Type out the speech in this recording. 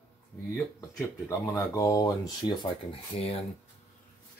Yep, I chipped it. I'm gonna go and see if I can hand